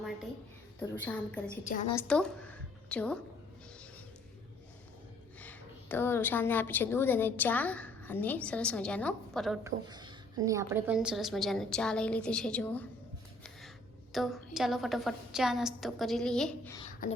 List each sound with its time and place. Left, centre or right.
0.8 s a woman's voice: centre
1.6 s a woman's voice: left
2.0 s a woman's voice: centre
5.4 s a woman's voice: centre
9.9 s a woman's voice: centre
14.1 s a woman's voice: centre
17.0 s a woman's voice: left